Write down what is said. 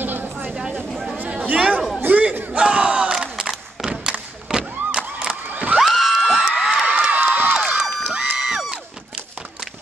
Here we are!